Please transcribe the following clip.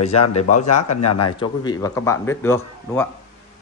Thời gian để báo giá căn nhà này cho quý vị và các bạn biết được, đúng không ạ?